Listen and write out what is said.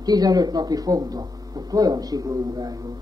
15 napi fogda, ott olyan szigorú hely volt.